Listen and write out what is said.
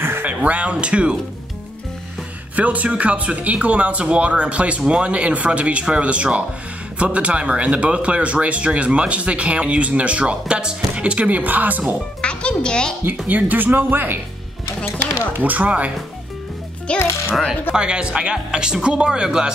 All right, round two. Fill 2 cups with equal amounts of water and place one in front of each player with a straw. Flip the timer, and the both players race to drink as much as they can using their straw. It's gonna be impossible. I can do it. There's no way. Yes, I can. We'll try. Do it. All right. All right, guys, I got some cool Mario glasses.